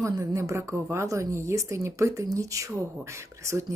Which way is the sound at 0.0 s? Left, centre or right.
Right.